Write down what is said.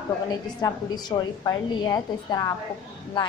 लोगों ने जिस तरह पूरी स्टोरी पढ़ ली है, तो इस तरह आपको।